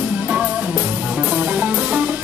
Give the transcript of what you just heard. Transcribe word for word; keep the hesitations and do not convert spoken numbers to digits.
(no speech)